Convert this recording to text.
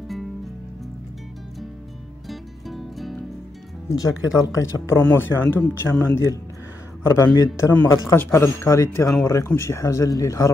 الجاكيطه لقيتها promotion عندهم بالثمن ديال 400 درهم، ما غتلقاش بحال هاد ال qualité. غنوريكم شي حاجة اللي الهرب.